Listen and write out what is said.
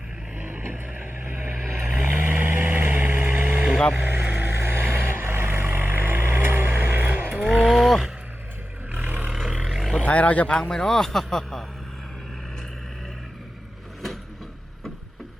ดูครับ โอ้ คนไทยเราจะพังไหมเนาะ